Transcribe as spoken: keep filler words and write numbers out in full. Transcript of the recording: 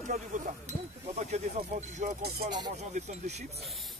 Perdu vos temps. Pendant qu'il y a des enfants qui jouent à la console en mangeant des tonnes de chips.